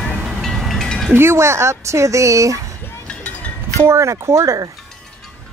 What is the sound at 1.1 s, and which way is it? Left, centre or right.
Speech, right.